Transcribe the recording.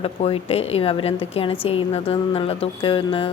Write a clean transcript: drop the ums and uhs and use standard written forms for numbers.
പോയിട്ട് അവരെന്തൊക്കെയാണ് ചെയ്യുന്നത് എന്നുള്ളതൊക്കെ ഒന്ന്.